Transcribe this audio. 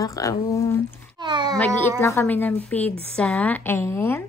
Mag-iit lang kami ng pizza and